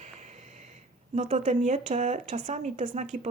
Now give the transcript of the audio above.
No to te miecze, czasami te znaki